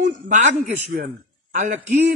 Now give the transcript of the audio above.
Und Magengeschwüren, Allergien.